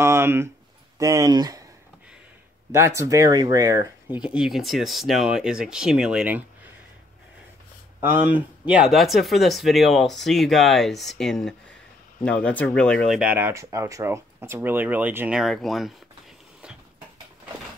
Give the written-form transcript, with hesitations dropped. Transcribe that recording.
Then that's very rare. You can see the snow is accumulating. Yeah, that's it for this video. I'll see you guys in... No, that's a really, really bad outro. That's a really, really generic one.